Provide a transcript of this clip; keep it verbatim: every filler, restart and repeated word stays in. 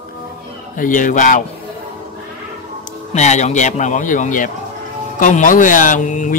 Thì giờ vào nè, dọn dẹp nè, bấm vô dọn dẹp. Có một mối nguyên.